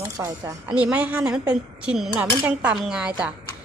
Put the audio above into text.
ลงไปจ้ะ อันนี้ไม่หั่นให้มันเป็นชิ้นหน่อย มันจั่งตำง่ายจ้ะ